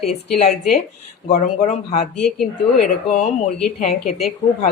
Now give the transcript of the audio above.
Tasty লাগছে। গরম গরম ভাত দিয়ে কিন্তু এরকম মুরগির ঠ্যাং খেতে খুব ভালো।